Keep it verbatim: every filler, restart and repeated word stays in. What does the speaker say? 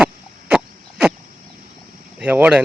ह्या ओढ्या.